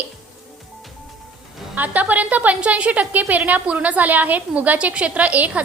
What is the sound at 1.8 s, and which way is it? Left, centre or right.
A woman's voice, right.